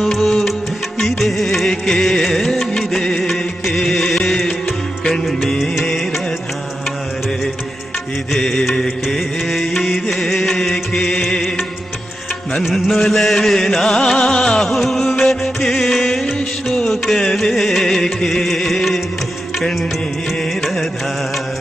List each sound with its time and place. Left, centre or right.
0.0 s music: centre
3.0 s music of bollywood: centre
3.3 s music: centre
3.8 s music: centre
8.3 s music: centre
12.7 s music: centre
16.7 s music: left